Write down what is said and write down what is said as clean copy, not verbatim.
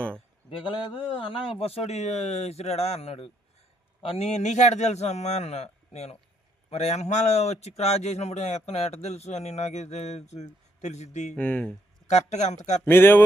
దిగలేదు అన్న, బస్సు వాడు ఇసిరాడా అన్నాడు. నీకేట తెలుసు అమ్మా అన్న నేను. మరి వెనకమాల వచ్చి క్రాస్ చేసినప్పుడు ఎత్తను ఎట తెలుసు అని నాకు తెలిసిద్ది. కరెక్ట్గా అంత కరెక్ట్. మీదే?